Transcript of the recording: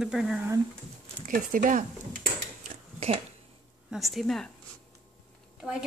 The burner on. Okay, stay back. Okay, now stay back. Do I